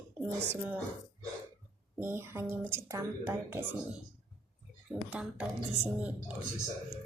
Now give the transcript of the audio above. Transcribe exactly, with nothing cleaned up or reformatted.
Ni semua. Ni hanya macam tampal kat sini. Ni tampal di sini.